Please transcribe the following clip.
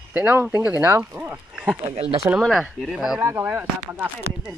Tinong, thank you, ginaw. Oo. Aldaso naman ah. Diri pa nila ako ngayon sa pag-asa, hindi.